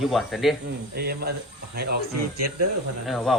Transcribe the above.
อยู่บ่ซั่นเด้ เอ้ยมาให้ออก47เด้อพะนะ เออเว้า